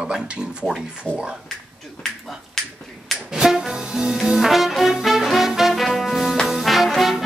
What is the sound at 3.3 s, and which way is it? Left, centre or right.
Brass instrument, centre.